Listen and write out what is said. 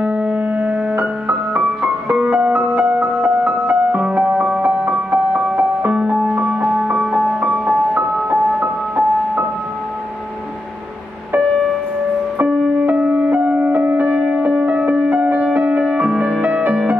(no speech)